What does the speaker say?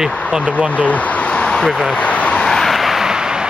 On the Wandle River.